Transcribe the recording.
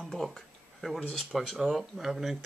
Book. Hey, what is this place? Oh, I haven't inked.